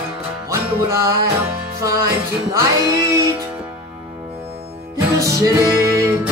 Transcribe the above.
I wonder what I'll find tonight in the city.